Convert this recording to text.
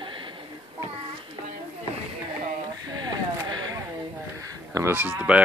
And this is the back.